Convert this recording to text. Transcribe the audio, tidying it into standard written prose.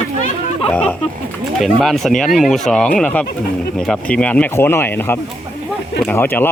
ก็ เป็นบ้านเสนียนหมู่2นะครับนี่ครับทีมงานแม่โคหน่อยนะครับ คุณเขาจะเล่า